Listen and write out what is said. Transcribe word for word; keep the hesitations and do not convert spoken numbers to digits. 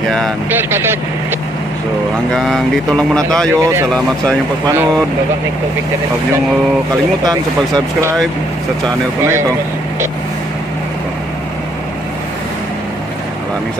Yan. So hanggang dito lang muna tayo. Salamat sa inyong pagpanood. Huwag niyong kalimutan sa pag-subscribe sa channel ko na ito. Maraming